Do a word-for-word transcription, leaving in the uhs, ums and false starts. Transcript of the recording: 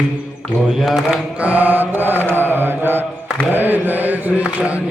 तो या रंकाचा राजा. जय जय श्री शनी.